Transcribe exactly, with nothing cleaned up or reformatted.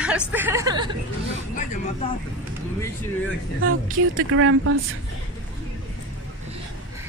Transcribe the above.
How cute the grandpas.